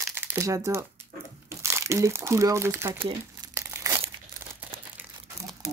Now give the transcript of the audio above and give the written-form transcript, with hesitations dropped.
J'adore les couleurs de ce paquet.